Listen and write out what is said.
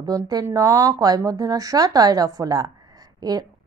দন্তের ন, কয় মধ্যনস্য, তয় রফলা। এর।